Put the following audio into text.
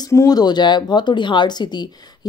Smooth हो जाए, बहुत थोड़ी हार्ड सी थी।